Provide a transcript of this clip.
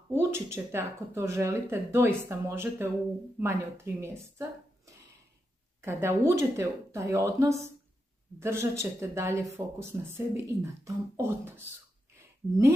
Učit ćete ako to želite, doista možete u manje od 3 mjeseca. Kada uđete u taj odnos, držat ćete dalje fokus na sebi i na tom odnosu. Ne.